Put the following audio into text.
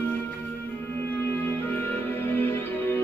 (no speech)